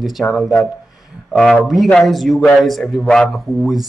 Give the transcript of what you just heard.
this channel that we guys, you guys, everyone who is